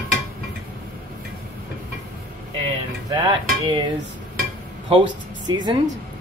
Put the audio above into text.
And that is post-seasoned.